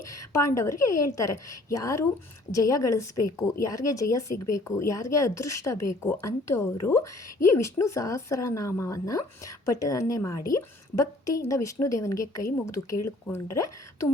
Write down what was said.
ಪಾಂಡವರಿಗೆ ಹೇಳ್ತಾರೆ. ಯಾರು ಜಯ ಗಳಿಸ್ಬೇಕು, ಯಾರಿಗೆ ಜಯ ಸಿಗಬೇಕು, ಯಾರಿಗೆ ಅದೃಷ್ಟ ಬೇಕು ಅಂಥವರು ಈ ವಿಷ್ಣು ಸಹಸ್ರನಾಮವನ್ನು ಪಠನೆ ಮಾಡಿ ಭಕ್ತಿಯಿಂದ ವಿಷ್ಣು ದೇವನಿಗೆ ಕೈ ಮುಗಿದು ಕೇಳಿಕೊಂಡ್ರೆ ತುಂಬ.